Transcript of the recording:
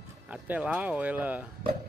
Até lá, ó, ela.